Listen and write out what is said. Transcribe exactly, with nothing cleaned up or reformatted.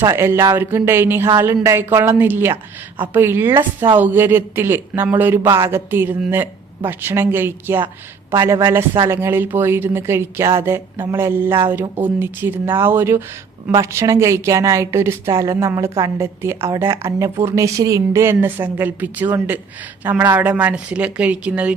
എല്ലാവർക്കും dining hall ഉണ്ടായിക്കൊള്ളണമെന്നില്ല. അപ്പോൾ ഉള്ള സൗകര്യത്തിൽ നമ്മളൊരു ഭാഗത്തിരുന്ന് ഭക്ഷണം കഴിക്കുക. പല പല സ്ഥലങ്ങളിൽ പോയിരുന്ന് കഴിക്കാതെ നമ്മളെല്ലാവരും ഒന്നിച്ചിരുന്ന് ആ ഒരു ഭക്ഷണം കഴിക്കാനായിട്ടൊരു സ്ഥലം നമ്മൾ കണ്ടെത്തി അവിടെ അന്നപൂർണേശ്വരി ഉണ്ട് എന്ന് സങ്കല്പിച്ചുകൊണ്ട് നമ്മളവിടെ മനസ്സിൽ കഴിക്കുന്നത്.